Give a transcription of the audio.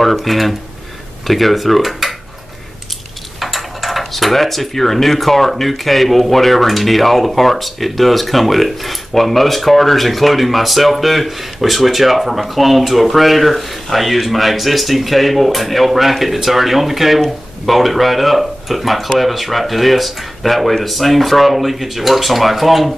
Starter pin to go through it. So that's if you're a new cart, new cable, whatever, and you need all the parts, it does come with it. What most karters, including myself, do, we switch out from a clone to a Predator. I use my existing cable and L bracket that's already on the cable, bolt it right up, put my clevis right to this. That way the same throttle linkage that works on my clone